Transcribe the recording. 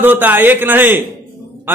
होता है, एक नहीं।